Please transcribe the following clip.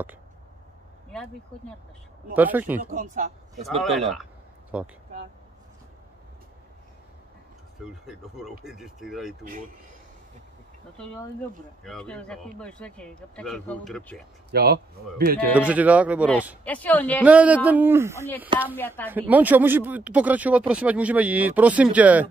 Já bych hodně prošel. No, Perfektní. Do konca. Je smrtelná. Tak. Tak. Jste udělali dobrou věc, že jste dali tu vodu. No to dělali dobré. Já vím, no. Za chvíli budeš letět, Zase budu trpět. Jo? No jo. Bijete. Dobře ti tak, nebo Ros? Já si ho nechci, Ne, ne, ne. On je tam, já tady. Mončo, můžeš pokračovat, prosím, ať můžeme jít, prosím tě.